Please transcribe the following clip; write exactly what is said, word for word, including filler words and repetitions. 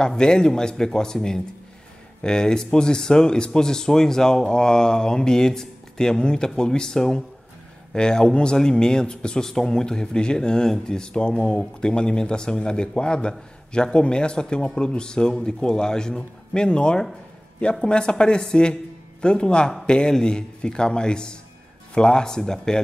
Velho mais precocemente. É, exposição, exposições ao, a ambientes que tenha muita poluição, é, alguns alimentos, pessoas que tomam muito refrigerantes, tomam, têm uma alimentação inadequada, já começam a ter uma produção de colágeno menor e começa a aparecer, tanto na pele, ficar mais flácida a pele.